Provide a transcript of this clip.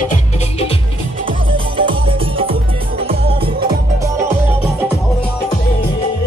(no speech)